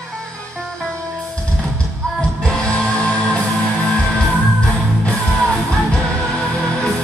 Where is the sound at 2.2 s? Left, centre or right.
Centre.